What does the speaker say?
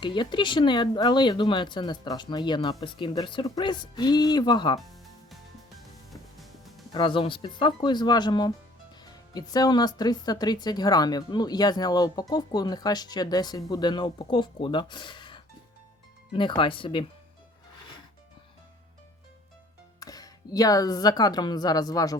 Є тріщини, але я думаю, це не страшно. Є напис Kinder Surprise і вага. Разом з підставкою зважимо. І це у нас 330 грамів. Ну, я зняла упаковку, нехай ще 10 буде на упаковку, да? Нехай собі. Я за кадром зараз зважу.